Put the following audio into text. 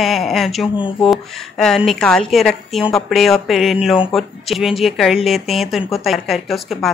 मैं जो हूँ वो निकाल के रखती हूँ कपड़े और फिर इन लोगों को चेंज वेंज ये कर लेते हैं, तो इनको तैयार करके उसके बाद।